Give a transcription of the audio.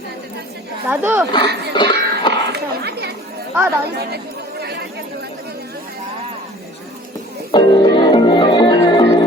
दादू, दादू.